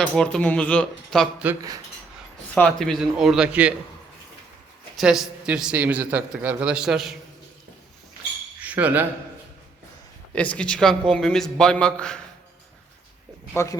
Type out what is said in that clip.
Hortumumuzu taktık. Saatimizin oradaki test dirseğimizi taktık arkadaşlar. Şöyle eski çıkan kombimiz Baymak. Bakayım.